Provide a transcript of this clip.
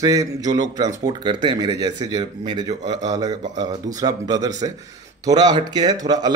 जो लोग ट्रांसपोर्ट करते हैं मेरे जैसे, जो मेरे जो अलग दूसरा ब्रदर्स है, थोड़ा हटके है, थोड़ा अलग।